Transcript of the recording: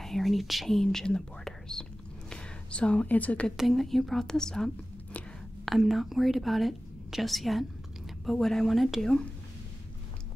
Or any change in the borders. So it's a good thing that you brought this up. I'm not worried about it just yet, but what I want to do.